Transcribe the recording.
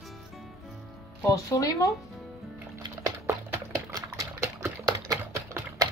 Posolimo.